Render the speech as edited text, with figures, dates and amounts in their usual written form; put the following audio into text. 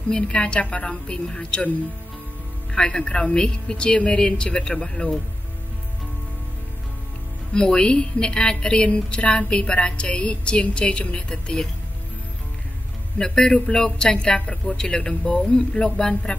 មានការចាប់អារម្មណ៍ពីមហាជន។ ហើយខាងក្រោមនេះគឺជាមេរៀនជីវិតរបស់លោក។ 1 អ្នកអាចរៀនច្រើនពីបរាជ័យជាងជ័យជំនះទៅទៀត។ នៅពេលរូបលោកចាញ់ការប្រកួតជាលើកដំបូង លោកបានប្រាប់